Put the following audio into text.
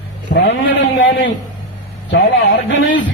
ప్రాంగణం గాని చాలా ఆర్గనైజ్.